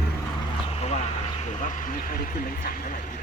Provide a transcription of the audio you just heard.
เพราะว่าผมว่าไม่ค่อยได้ขึ้นไปศาลเท่าไหร่